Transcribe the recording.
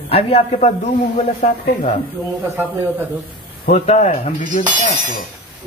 अभी आपके पास दो मुंह वाला सांप होगा? दो मुंह का सांप नहीं होता दोस्त। होता है, हम वीडियो दिखाएं आपको।